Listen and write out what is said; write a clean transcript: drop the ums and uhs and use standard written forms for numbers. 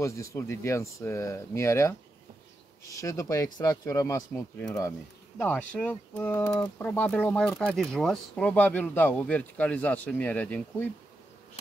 Fost destul de dens mierea și după extracție au rămas mult prin rame. Da, și probabil o mai urcat de jos. Probabil, da, o verticalizat și mierea din cuib.